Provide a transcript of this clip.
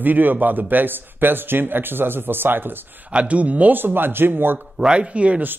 Video about the best gym exercises for cyclists. I do most of my gym work right here in the